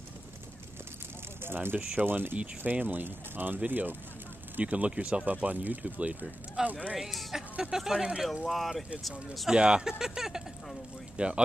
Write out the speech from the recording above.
And I'm just showing each family on video. You can look yourself up on YouTube later. Oh, nice. Great. There's probably gonna be a lot of hits on this one. Yeah. Probably. Yeah.